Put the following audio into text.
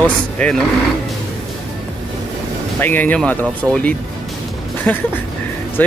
Ayan, no? Pakinggan nyo mga trop, solid. So